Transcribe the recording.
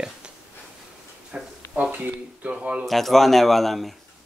Jött? Hát akitől hallottam. Tehát van-e valami?